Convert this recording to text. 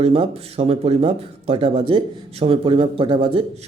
পরিমাপ, সময় পরিমাপ কয়টা বাজে, সময় পরিমাপ কয়টা বাজে।